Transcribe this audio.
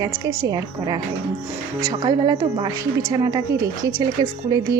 আজকে শেয়ার করা হয়নি। সকালবেলা তো বাসি বিছানাটাকে রেখে ছেলেকে স্কুলে দিয়ে।